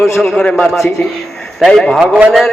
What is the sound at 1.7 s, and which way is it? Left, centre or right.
Speech, centre.